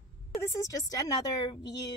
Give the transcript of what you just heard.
This is just another view.